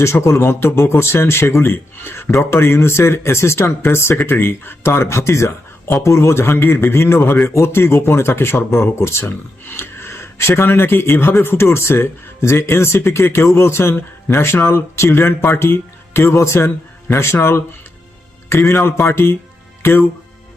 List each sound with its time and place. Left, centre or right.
0.0 s speech: left
18.4 s a man's voice: left